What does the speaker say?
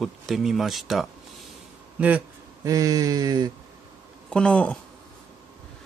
ってみました。で、この